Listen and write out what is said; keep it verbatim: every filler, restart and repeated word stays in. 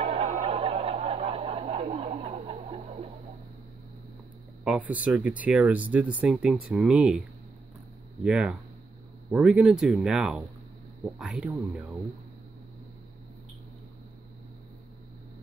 Officer Gutierrez did the same thing to me. Yeah. What are we gonna do now? Well, I don't know.